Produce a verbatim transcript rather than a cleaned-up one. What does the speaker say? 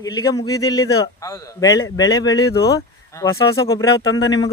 ಇಲ್ಲಿಗೆ ಮುಗಿದಿಲ್ಲ ಇದು. ಹೌದು. ಬೆಳೆ ಬೆಳೆ ಬೆಳೆಯುದು ಹೊಸ ಹೊಸ ಗೊಬ್ಬರ ತಂದು ನಿಮ್ಗೆ.